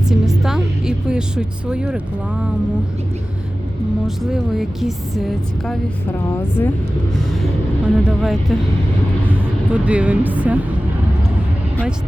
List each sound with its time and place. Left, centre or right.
0.1 s music: centre
4.0 s speech: centre
7.9 s speech: centre